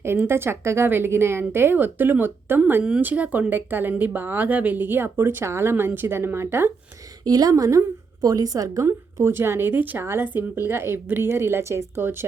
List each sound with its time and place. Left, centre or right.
0.0 s speech: right
7.3 s a woman's voice: right
8.2 s a woman's voice: right
9.1 s speech: right
10.0 s speech: right